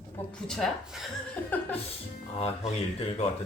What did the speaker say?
뭐 부처야? 아, 형이 1등일 것 같은.